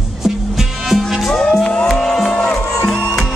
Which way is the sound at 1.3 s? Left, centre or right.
Centre.